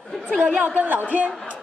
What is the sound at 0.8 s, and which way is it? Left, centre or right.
Speech, right.